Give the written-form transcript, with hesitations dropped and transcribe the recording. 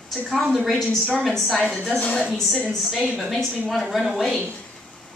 To calm the raging storm inside that doesn't let me sit and stay, but makes me want to run away.